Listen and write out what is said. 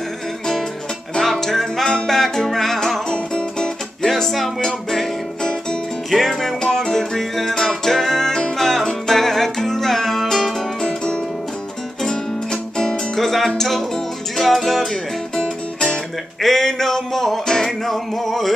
And I'll turn my back around. Yes, I will, babe. Give me one good reason, I'll turn my back around. 'Cause I told you I love you, and there ain't no more, ain't no more.